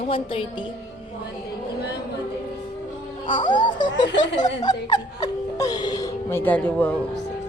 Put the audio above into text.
130? 130, ma'am. 130. Oh! 130. My God, wow.